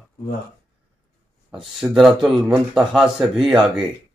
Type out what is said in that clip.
वाह। सिदरतुल मुंतहा से भी आगे।